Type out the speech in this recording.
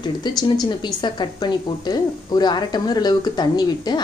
எடுத்து சின்ன சின்ன பீஸாக கட் பண்ணி போட்டு ஒரு அரை டம்ளர் அளவுக்கு தண்ணி விட்டு.